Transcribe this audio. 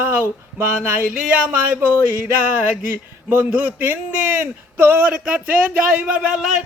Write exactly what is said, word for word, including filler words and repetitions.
বানাইলি আমায় বৈরাগী। বন্ধু তিন দিন তোর কাছে যাইবার বেলায়।